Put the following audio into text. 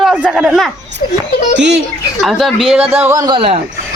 লজ্জা করে না। কি, আমি তোমার বিয়ের কথা কখন করলাম?